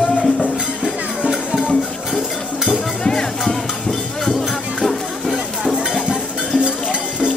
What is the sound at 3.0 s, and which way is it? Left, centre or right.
Music, centre.